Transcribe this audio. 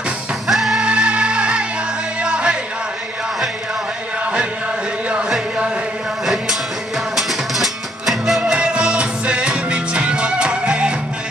Le tende rosse vicino al torrente.